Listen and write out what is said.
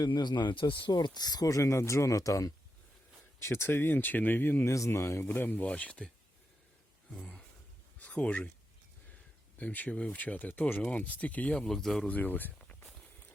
Не знаю, це сорт схожий на Джонатан. Чи це він, чи не він, не знаю. Будемо бачити. О, схожий. Будемо ще вивчати. Тоже вон стільки яблук загрузилося.